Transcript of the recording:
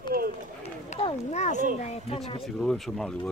Da, znao sam da je to Neće biti problem što mali.